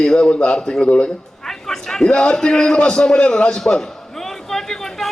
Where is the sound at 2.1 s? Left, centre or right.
Left.